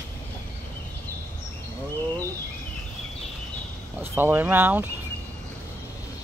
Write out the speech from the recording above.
Let's follow him round.